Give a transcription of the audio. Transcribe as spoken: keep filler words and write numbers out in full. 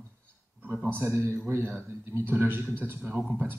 On pourrait penser à des, oui, à des, des mythologies comme ça de super-héros qui n'ont pas de